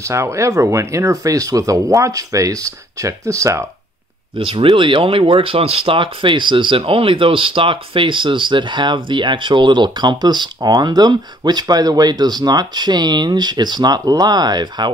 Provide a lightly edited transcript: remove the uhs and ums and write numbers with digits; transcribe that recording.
However, when interfaced with a Watchface, check this out. This really only works on stock faces, and only those stock faces that have the actual little compass on them, which, by the way, does not change. It's not live.